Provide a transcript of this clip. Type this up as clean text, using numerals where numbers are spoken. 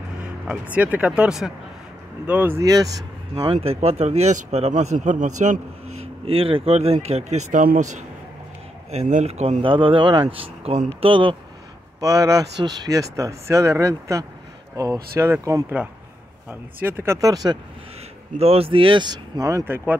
Al 714-210-9410 para más información. Y recuerden que aquí estamos en el condado de Orange con todo para sus fiestas, sea de renta o sea de compra. Al 714-210-94.